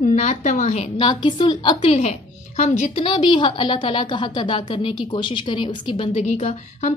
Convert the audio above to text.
नातवा हैं, नाकिसुल अक्ल हैं। हम जितना भी अल्लाह ताला का हक अदा करने की कोशिश करें उसकी बंदगी का, हम